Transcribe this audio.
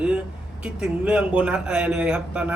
คิดถึงเรื่องโบนัสอะไรเลยครับตอนนั้น